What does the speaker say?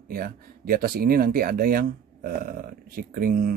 Ya, di atas ini nanti ada yang sikring.